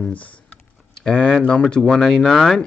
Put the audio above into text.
And number to 199